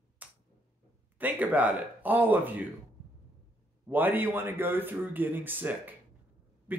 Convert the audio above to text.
Think about it, all of you. Why do you want to go through getting sick?